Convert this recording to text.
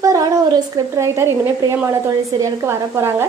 சூப்பரான ஒரு script writer இனிமேல் பிரியமான தோழி சீரியலுக்கு வர போகிறாங்க.